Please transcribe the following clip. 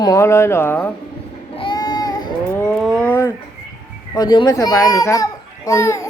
หมอเลยเหรอ โอ้ย ออนิวไม่สบายหรือครับออนิว